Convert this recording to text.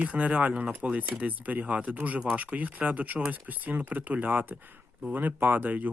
Їх нереально на полиці десь зберігати, дуже важко. Їх треба до чогось постійно притуляти, бо вони падають.